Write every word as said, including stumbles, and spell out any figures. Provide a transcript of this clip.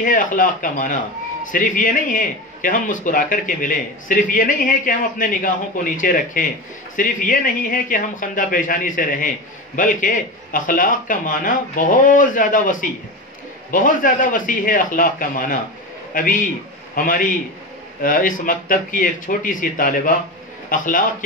है अखलाक का माना। सिर्फ ये नहीं है कि हम मुस्कुरा कर के मिलें, सिर्फ ये नहीं है कि हम अपने निगाहों को नीचे रखें, सिर्फ ये नहीं है कि हम खंदा पेशानी से रहें, बल्कि अखलाक का माना बहुत ज़्यादा वसी है, बहुत ज़्यादा वसी है अखलाक का माना। अभी हमारी इस मकतब की एक छोटी सी तालिबा अखलाक।